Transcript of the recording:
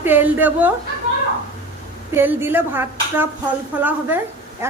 তেল দেব, তেল দিলে ভাতটা ফলফলা হবে।